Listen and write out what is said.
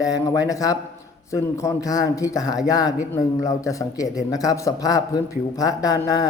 ดงเอาไว้นะครับ ซึ่งค่อนข้างที่จะหายากนิดนึงเราจะสังเกตเห็นนะครับ สภาพพื้นผิวพระด้านหน้า